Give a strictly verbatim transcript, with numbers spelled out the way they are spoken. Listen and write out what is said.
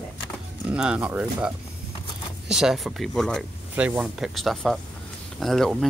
No, not really, but it's there for people like if they want to pick stuff up. And a little mini.